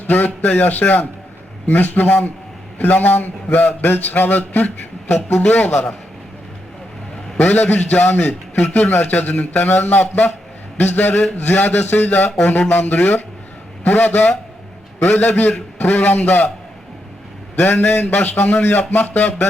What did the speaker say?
Söğüt'te yaşayan Müslüman, Flaman ve Belçikalı Türk topluluğu olarak böyle bir cami, kültür merkezinin temelini atmak bizleri ziyadesiyle onurlandırıyor. Burada böyle bir programda derneğin başkanlığını yapmak da ben